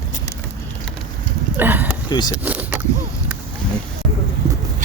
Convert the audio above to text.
কি হয়েছে?